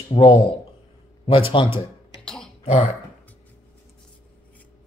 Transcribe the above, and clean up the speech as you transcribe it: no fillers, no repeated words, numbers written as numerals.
Roll. Let's hunt it. Okay. All right.